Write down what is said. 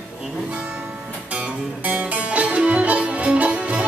(no speech)